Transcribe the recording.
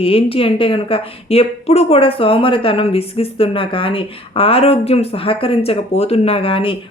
ఏంటి అంటే కనుక ఎప్పుడు కూడా సోమరితనం విసిగిస్తున్నా కానీ, ఆరోగ్యం సహకరించకపోతున్నా కానీ.